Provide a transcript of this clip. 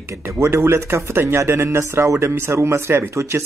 ግድብ ወደ ሁለት ከፍተኛ ደህንነት ስራ ወደሚሰሩ መስሪያ ቤቶች።